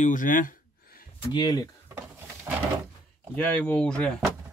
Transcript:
Уже гелик. Я его уже.